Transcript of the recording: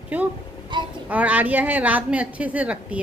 क्यों? और आर्या है रात में अच्छे से रखती है।